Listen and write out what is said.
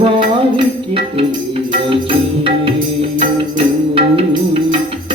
వారికి తెలియజేయును.